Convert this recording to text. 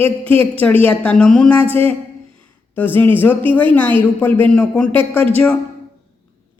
એકથી એક ચડિયાતા નમૂના છે. તો જેણી જોતી હોય ને એ રૂપલબેનનો કોન્ટેક કરજો.